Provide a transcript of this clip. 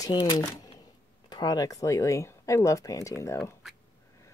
Pantene products lately. I love Pantene though.